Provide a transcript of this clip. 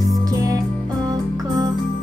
Oko.